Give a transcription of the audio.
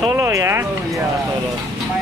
Solo ya? Solo, ya. Oh, Solo.